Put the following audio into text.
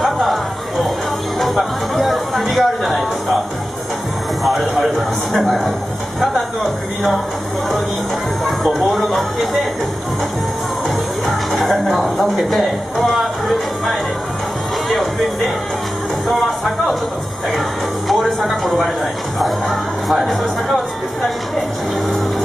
肩と、首があるじゃないですか。ありがとうございます。肩と首のところにこうボールを乗っけて、乗っけて、このまま前で手を組んで、そのまま坂をちょっと作ってあげるんですよ。ボール坂転がるじゃないですか。はい。で、その坂を作ってあげて。